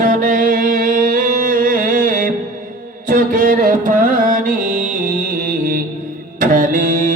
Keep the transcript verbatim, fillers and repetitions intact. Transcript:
চোখের পানি ফেলে।